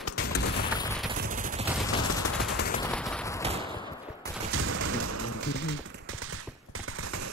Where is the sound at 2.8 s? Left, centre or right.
Centre.